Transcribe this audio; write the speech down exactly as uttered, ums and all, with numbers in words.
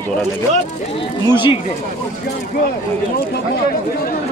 Дорад мега. Мужик де.